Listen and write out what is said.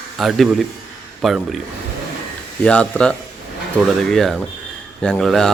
അടിപൊളി പഴംപൊരിയും. യാത്ര തുടരുകയാണ്. ഞങ്ങളുടെ ആ